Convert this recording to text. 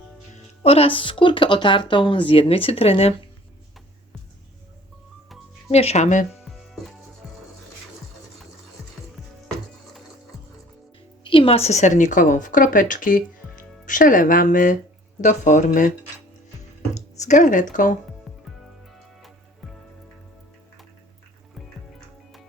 Oraz skórkę otartą z jednej cytryny. Mieszamy. I masę sernikową w kropeczki przelewamy do formy z galaretką.